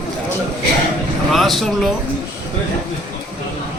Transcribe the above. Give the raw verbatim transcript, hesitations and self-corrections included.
రాష్ట్రంలో.